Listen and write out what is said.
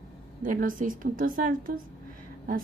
De los 6 puntos altos.